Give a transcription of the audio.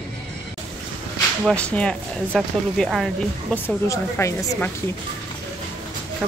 Właśnie za to lubię Aldi, bo są różne fajne smaki.